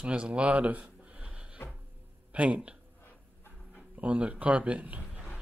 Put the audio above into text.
It has a lot of paint on the carpet.